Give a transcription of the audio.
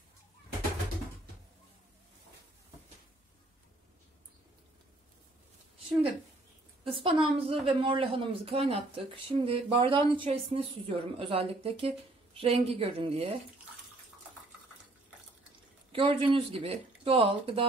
Şimdi ıspanağımızı ve mor lahanamızı kaynattık. Şimdi bardağın içerisine süzüyorum özellikle ki rengi görün diye. Gördüğünüz gibi doğal gıda.